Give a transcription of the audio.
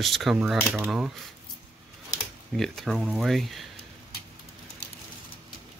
Just come right on off and get thrown away.